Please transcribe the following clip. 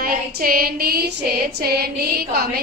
Like చేయండి, share చేయండి, comment.